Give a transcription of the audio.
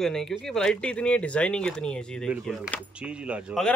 नहीं, क्योंकि वैरायटी इतनी है, डिजाइनिंग इतनी है जी। देखिए आप, बिल्कुल बिल्कुल, चीज ही लाजवाब। अगर।